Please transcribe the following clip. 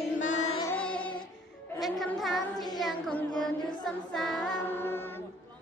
ไหม เป็นคำถามที่ยังคงยืนอยู่ซ้ำๆ